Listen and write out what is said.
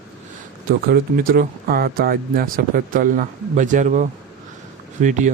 તો ખેડૂત મિત્રો, આ હતા આજના સફેદ તલના બજાર ભાવ. વીડિયો.